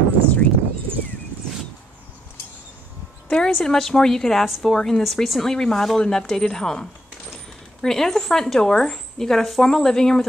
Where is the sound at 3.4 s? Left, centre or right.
Centre.